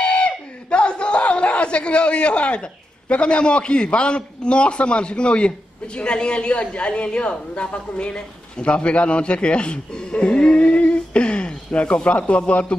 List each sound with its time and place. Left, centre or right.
0.0 s a man's voice: left